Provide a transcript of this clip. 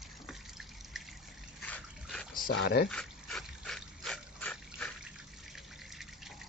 Sare.